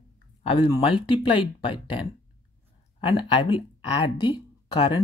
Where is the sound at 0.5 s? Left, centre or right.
Centre.